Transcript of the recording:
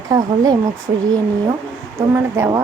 হলে মুখ ফিরিয়ে নিও, তোমার দেওয়া।